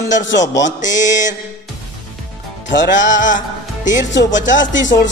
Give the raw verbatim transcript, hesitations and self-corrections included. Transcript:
પંદરસો બોતેર, થરા તેરસો પચાસથી સોળસો.